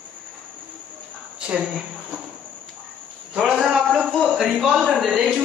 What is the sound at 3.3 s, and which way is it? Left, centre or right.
Cricket, centre.